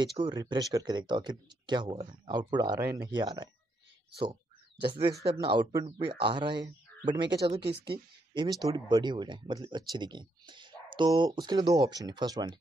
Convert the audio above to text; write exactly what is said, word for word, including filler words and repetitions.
Page को refresh करके देखता हूँ आखिर क्या हुआ है, आउटपुट आ रहा है नहीं आ रहा है। सो, जैसे देख सकते हैं अपना आउटपुट भी आ रहा है, बट मैं क्या चाहता हूँ कि इसकी इमेज थोड़ी बड़ी हो जाए, मतलब अच्छी दिखे। तो उसके लिए दो ऑप्शन है। First one.